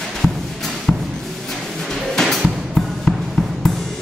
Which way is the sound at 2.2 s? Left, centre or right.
Centre.